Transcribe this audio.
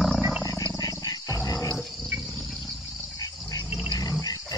(no speech)